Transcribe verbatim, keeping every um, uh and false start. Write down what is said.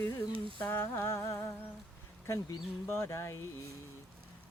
มตา คันบินบ่ได้